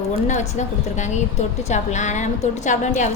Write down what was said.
ஒன்றை வச்சு தான் கொடுத்துருக்காங்க. இது தொட்டு சாப்பிட்லாம். ஆனால் நம்ம தொட்டு சாப்பிட வேண்டிய அவசியம்.